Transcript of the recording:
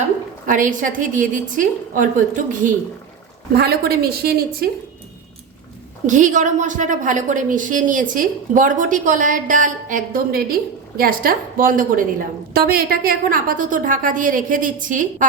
আর এর সাথেই দিয়ে দিচ্ছি অল্প একটু ঘি। ভালো করে মিশিয়ে নিচ্ছি। ঘি গরম মশলাটা ভালো করে মিশিয়ে নিয়েছি। বরবটি কলাইয়ের ডাল একদম রেডি। গ্যাসটা বন্ধ করে দিলাম। তবে এটাকে এখন আপাতত ঢাকা দিয়ে রেখে দিচ্ছি।